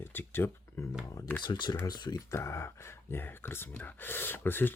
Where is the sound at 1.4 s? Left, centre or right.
Left.